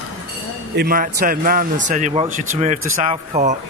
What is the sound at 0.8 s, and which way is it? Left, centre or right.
Speech, right.